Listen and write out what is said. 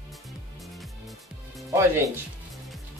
Ó, gente.